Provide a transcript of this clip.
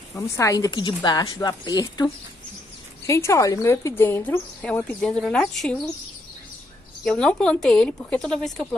Vamos saindo aqui debaixo do aperto. Gente, olha, meu epidendro é um epidendro nativo. Eu não plantei ele porque toda vez que eu planto